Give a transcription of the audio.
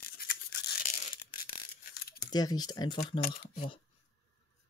Der riecht einfach nach, oh.